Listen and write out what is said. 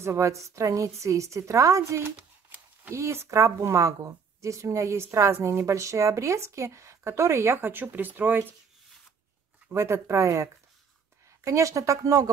Страницы из тетрадей и скрап-бумагу. Здесь у меня есть разные небольшие обрезки, которые я хочу пристроить в этот проект. Конечно, так много.